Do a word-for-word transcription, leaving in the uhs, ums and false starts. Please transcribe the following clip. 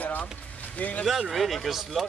Not really, because.